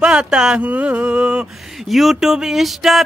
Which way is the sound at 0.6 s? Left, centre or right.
Right.